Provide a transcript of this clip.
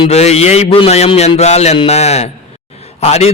இயைபு நயம் என்றால் என்ன?